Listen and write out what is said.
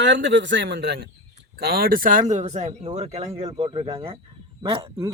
சார்ந்து விவசாயம் பண்ணுறாங்க. காடு சார்ந்து விவசாயம். இங்கே ஊர கிழங்குகள் போட்டிருக்காங்க. இங்கே.